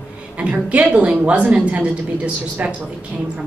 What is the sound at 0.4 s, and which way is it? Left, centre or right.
A woman's voice, right.